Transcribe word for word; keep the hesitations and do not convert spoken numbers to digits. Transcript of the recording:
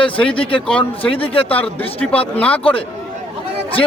সেই দিকে সেই দিকে তার দৃষ্টিপাত না করে যে।